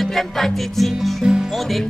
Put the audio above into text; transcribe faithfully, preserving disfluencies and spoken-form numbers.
Thème pathétique, on est.